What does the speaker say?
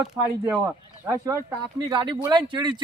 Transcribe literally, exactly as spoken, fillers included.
ફાડી દેવા. આ શોર ટાપની ગાડી બોલાય ને ચેડી.